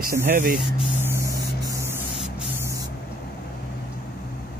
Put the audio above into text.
Nice and heavy.